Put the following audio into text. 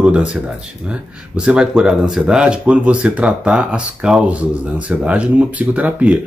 Da ansiedade, né? Você vai curar da ansiedade quando você tratar as causas da ansiedade numa psicoterapia.